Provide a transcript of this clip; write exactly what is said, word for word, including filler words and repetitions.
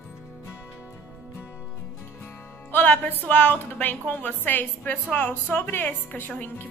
Olá pessoal, tudo bem com vocês? Pessoal, sobre esse cachorrinho que